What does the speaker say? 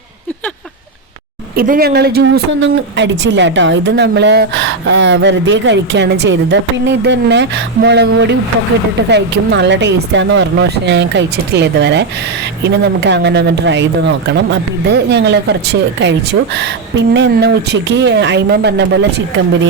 ഇത് ഞങ്ങൾ ജ്യൂസൊന്നും അടിച്ചില്ല കേട്ടോ. ഇത് നമ്മൾ വെറുതെ കഴിക്കുകയാണ് ചെയ്തത്. പിന്നെ ഇത് തന്നെ മുളക് പൊടി ഉപ്പൊക്കെ ഇട്ടിട്ട് കഴിക്കും, നല്ല ടേസ്റ്റാന്ന് പറഞ്ഞു. പക്ഷെ ഞാൻ കഴിച്ചിട്ടില്ല ഇതുവരെ. ഇനി നമുക്ക് അങ്ങനെ ഒന്ന് ട്രൈ ചെയ്ത് നോക്കണം. അപ്പം ഇത് ഞങ്ങൾ കുറച്ച് കഴിച്ചു. പിന്നെ ഇന്ന് ഉച്ചയ്ക്ക് അയ്മ പറഞ്ഞ പോലെ ചിക്കൻ ബിരിയാണി.